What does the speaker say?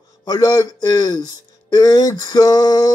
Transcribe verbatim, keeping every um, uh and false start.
My life is income.